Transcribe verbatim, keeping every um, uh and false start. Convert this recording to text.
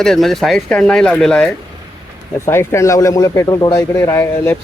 म्हणजे side stand नाही लावलेला आहे. साईड स्टँड लावल्यामुळे पेट्रोल थोडा इकडे राय लेफ्ट.